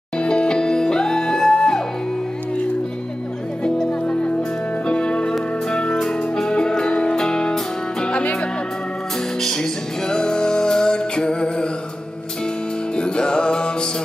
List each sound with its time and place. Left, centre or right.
0.5 s music: centre
3.6 s music: centre
8.2 s music: left
9.4 s music: centre
12.9 s music: left